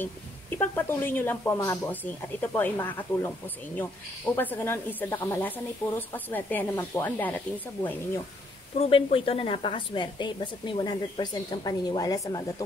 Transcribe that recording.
Ipagpatuloy nyo lang po mga bossing at ito po ay makakatulong po sa inyo. Upang sa ganon, instead na kamalasan ay puro kaswertehan naman po ang darating sa buhay ninyo. Proven po ito na napakaswerte basta't may 100% kang paniniwala sa mga.